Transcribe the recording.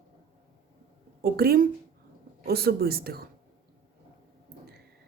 Окрім особистих.